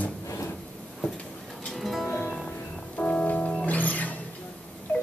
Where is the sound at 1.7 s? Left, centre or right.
Centre.